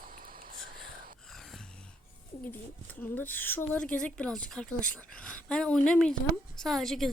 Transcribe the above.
Gideyim. Tamamdır. Şuraları gezek birazcık arkadaşlar. Ben oynamayacağım. Sadece.